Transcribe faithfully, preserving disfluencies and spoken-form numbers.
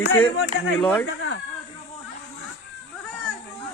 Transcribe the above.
Niloy.